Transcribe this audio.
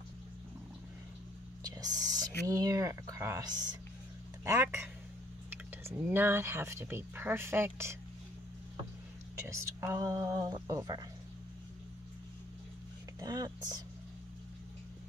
Just smear across the back. Does not have to be perfect. Just all over. Like that.